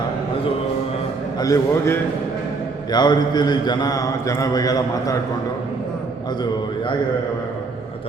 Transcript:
ಅದು ಅಲ್ಲಿ ಹೋಗಿ ಯಾವ ರೀತಿಯಲ್ಲಿ ಜನ ಜನ ಬಗ್ಗೆ ಎಲ್ಲ ಮಾತಾಡಿಕೊಂಡು ಅದು ಹೇಗೆ.